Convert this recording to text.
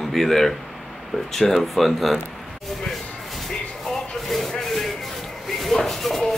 Be there, but should have a fun time. He's ultra competitive. He wants the ball.